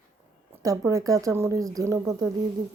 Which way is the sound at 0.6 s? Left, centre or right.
Centre.